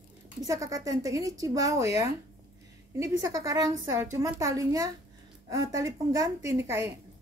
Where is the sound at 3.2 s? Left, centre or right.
Centre.